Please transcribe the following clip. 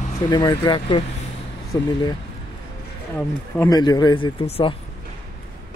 Să ne mai treacă, să mi le amelioreze tusa.